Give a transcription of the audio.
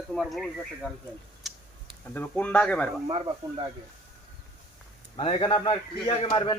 তোমার বউ, ওই পাশে গার্লফ্রেন্ড। তুমি কোনটা আগে মারবা? মারবা কোনটা আগে? মানে এখানে আপনার কি আগে মারবেন?